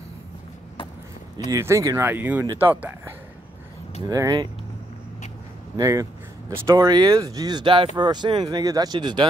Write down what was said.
You're thinking right, you wouldn't have thought that. There ain't. Nigga. The story is, Jesus died for our sins, nigga. That shit is done.